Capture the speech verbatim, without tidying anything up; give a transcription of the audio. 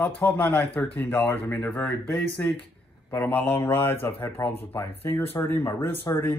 About twelve ninety-nine, thirteen dollars. I mean, they're very basic, but on my long rides, I've had problems with my fingers hurting, my wrists hurting.